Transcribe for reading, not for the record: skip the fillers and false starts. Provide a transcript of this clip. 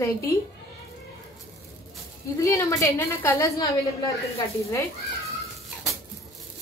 Nightie. இதுலயே நம்மகிட்ட என்னென்ன கலர்ஸ்லாம் அவைலபிளா இருக்குன்னு காட்டிடுறேன்.